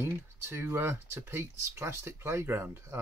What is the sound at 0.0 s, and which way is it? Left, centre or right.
Speech, right.